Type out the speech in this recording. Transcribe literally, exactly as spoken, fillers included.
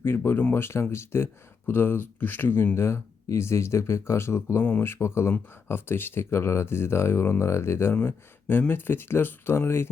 Bir bölüm başlangıcıydı. Bu da güçlü günde izleyicide pek karşılık bulamamış. Bakalım hafta içi tekrarlara dizi daha iyi oranlar elde eder mi? Mehmet Fetihler Sultanı reyting.